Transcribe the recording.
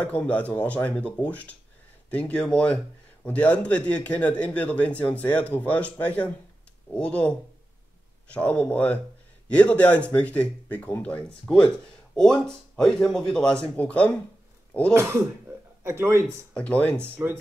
Kommt, also wahrscheinlich mit der Post, denke ich mal. Und die andere, die können entweder, wenn sie uns sehr drauf ansprechen, oder schauen wir mal. Jeder, der eins möchte, bekommt eins. Gut. Und heute haben wir wieder was im Programm, oder? Ein kleines. Ein kleines. Kleines.